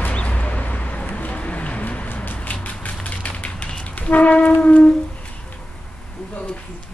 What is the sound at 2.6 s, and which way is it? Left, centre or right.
Music, left.